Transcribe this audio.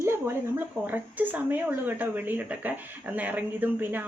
പോലെ നമ്മൾ കുറച്ച് സമയമേ ഉള്ളൂ കേട്ടോ വെളിയിലോട്ടൊക്കെ ഒന്ന് ഇറങ്ങിയതും പിന്നെ.